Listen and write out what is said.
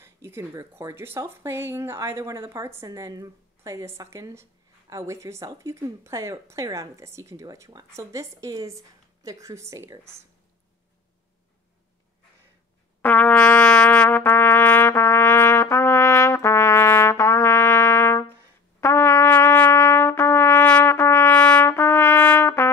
You can record yourself playing either one of the parts and then play the second with yourself. You can play around with this. You can do what you want. So this is the Crusaders.